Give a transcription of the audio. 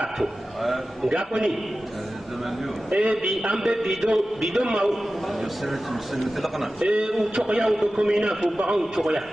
To nka kɔni. زمن اليوم. Bi an bɛ bidon maaw. سمت القناة. U cogoyaw bɛ komi i n'a fɔ baganw cogoya.